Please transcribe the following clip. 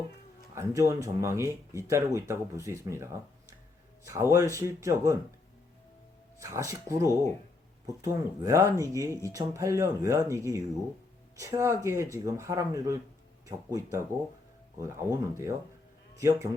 안 좋은 전망이 잇따르고 있다고 볼 수 있습니다. 4월 실적은 49로 보통 외환위기 2008년 외환위기 이후 최악의 지금 하락률을 겪고 있다고 나오는데요. 기업